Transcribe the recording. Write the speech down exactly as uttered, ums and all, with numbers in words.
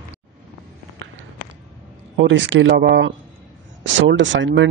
और इसके अलावा सोल्ड असाइनमेंट।